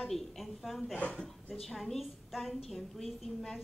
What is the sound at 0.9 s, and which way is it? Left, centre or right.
Speech, left.